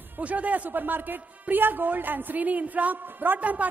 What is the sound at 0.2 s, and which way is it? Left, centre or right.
A man's voice, right.